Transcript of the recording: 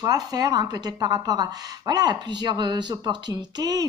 À faire, hein, peut-être par rapport à, voilà, à plusieurs opportunités.